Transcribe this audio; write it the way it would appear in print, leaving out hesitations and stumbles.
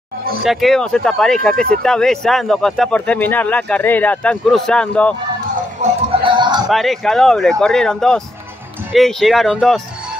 Ya que vemos esta pareja que se está besando cuando está por terminar la carrera, están cruzando. Pareja doble, corrieron dos y llegaron dos.